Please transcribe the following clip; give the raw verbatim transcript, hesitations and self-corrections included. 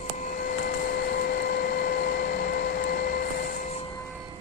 (no speech)